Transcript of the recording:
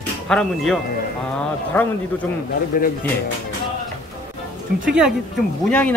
바라문디요? 네. 아, 바라문디도 좀 나름 매력 있어요. 예. 좀 특이하게 좀 문양이나.